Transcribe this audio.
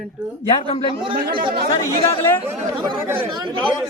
ಯಾರು complaint sir? ಈಗಾಗಲೇ.